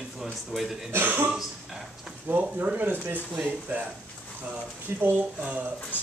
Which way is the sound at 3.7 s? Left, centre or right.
Right.